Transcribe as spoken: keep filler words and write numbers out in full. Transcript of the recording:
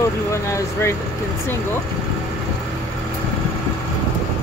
When I was right single.